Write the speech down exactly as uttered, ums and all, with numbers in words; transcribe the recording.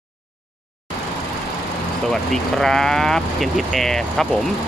สวัสดีครับเจนติดแอร์ครับผม